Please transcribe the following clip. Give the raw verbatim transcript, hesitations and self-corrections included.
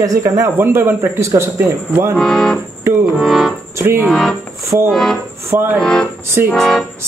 कैसे करना है, one by one practice कर सकते हैं। One two three four five six.